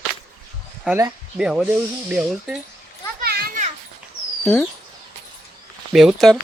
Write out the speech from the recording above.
હાલે બે હવે દેવું છે, બે હવે તે. બે ઉત્તર.